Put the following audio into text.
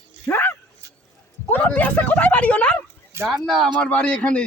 হ্যাঁ, কোথা দিয়ে আসছে? কোথায় বাড়ি ওনার? যান না, আমার বাড়ি এখানে।